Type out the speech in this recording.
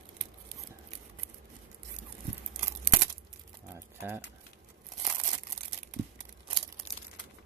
Like that.